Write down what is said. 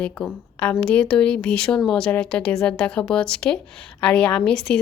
আলাইকুম। আম দিয়ে তৈরি ভীষণ মজার একটা ডেজার্ট দেখাবো আজকে। আর এই আমের